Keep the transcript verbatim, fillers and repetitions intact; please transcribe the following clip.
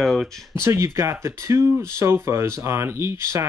Coach. So you've got the two sofas on each side.